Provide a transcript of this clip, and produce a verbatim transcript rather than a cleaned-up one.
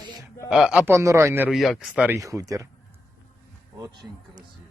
А, а пану Райнеру як старий хутір? Очень красиво.